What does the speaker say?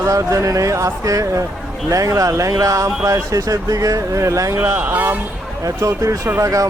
বাজার জেনে নেই। আজকে ল্যাংড়া আম প্রায় শেষের দিকে। ল্যাংড়া আম 3400 টাকা।